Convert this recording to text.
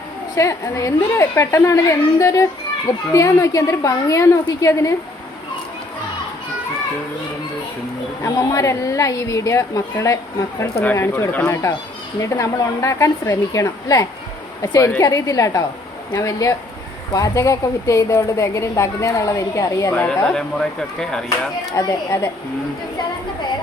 പക്ഷെ എന്തൊരു പെട്ടെന്നാണെങ്കിലും എന്തൊരു വൃത്തിയാന്ന് നോക്കി, എന്തൊരു ഭംഗിയാന്ന് നോക്കിക്കേ അതിന്. അമ്മമാരെല്ലാം ഈ വീഡിയോ മക്കൾക്കൊന്ന് കാണിച്ചു കൊടുക്കണം കേട്ടോ. എന്നിട്ട് നമ്മൾ ഉണ്ടാക്കാൻ ശ്രമിക്കണം അല്ലേ? പക്ഷെ എനിക്കറിയത്തില്ല കേട്ടോ. ഞാൻ വലിയ പാചകമൊക്കെ ഫിറ്റ് ചെയ്തുകൊണ്ട് ഇത് എങ്ങനെ ഉണ്ടാക്കുന്നതെന്നുള്ളത് എനിക്കറിയാലോ പഴയ കേട്ടോ. തലമുറയ്ക്കൊക്കെ അറിയാം. അതെ അതെ.